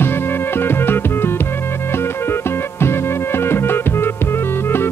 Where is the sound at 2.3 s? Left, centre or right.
Left.